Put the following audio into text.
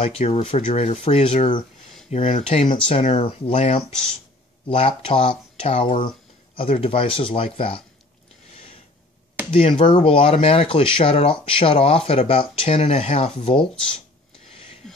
Like your refrigerator, freezer, your entertainment center, lamps, laptop, tower, other devices like that. The inverter will automatically shut off at about 10.5 volts.